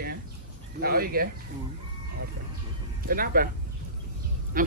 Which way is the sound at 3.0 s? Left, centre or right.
Right.